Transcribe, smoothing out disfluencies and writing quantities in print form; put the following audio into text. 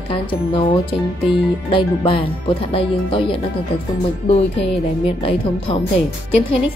កើនចំណូលចេញពីដីនោះបាន ព្រោះថាដីយើងតូច យើងដឹងថាទៅធ្វើម៉េចដូចគេដែលមានដីធំធំទេ។ ចឹងថ្ងៃនេះ។